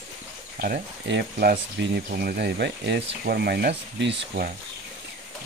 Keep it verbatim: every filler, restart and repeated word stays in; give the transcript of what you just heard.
आरो ए प्लास बिनि फर्मुलाया जाहैबाय a square minus b square।